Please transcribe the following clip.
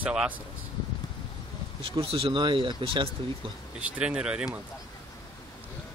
Vasaros. Iš kur sužinojai apie šią stovyklą? Iš trenerio Rimanto.